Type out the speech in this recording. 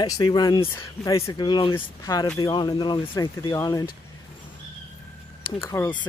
Actually runs basically the longest part of the island, the longest length of the island. And Coral Sea.